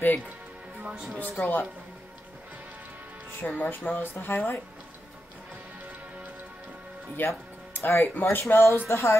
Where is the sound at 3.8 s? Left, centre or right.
Left.